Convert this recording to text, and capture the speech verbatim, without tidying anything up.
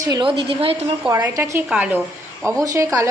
ছিল, দিদিভাই তোমার কড়াইটা কি কালো? অবশ্যই কালো।